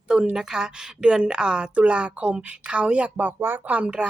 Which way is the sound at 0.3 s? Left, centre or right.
Centre.